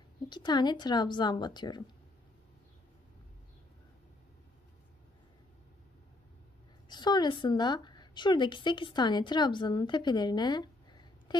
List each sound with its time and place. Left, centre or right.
0.3 s a woman's voice: centre
6.9 s a woman's voice: centre